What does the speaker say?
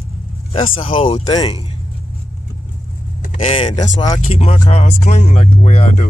That's the whole thing. And that's why I keep my cars clean like the way I do.